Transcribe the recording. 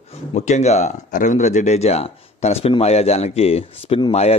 ముఖ్యంగా రవీంద్ర జడేజా తన spin మాయాజాలానికి spin మాయా.